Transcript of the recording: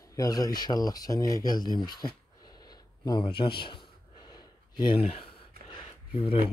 Yaza inşallah seneye geldiğimizde ne yapacağız? Yeni gübre.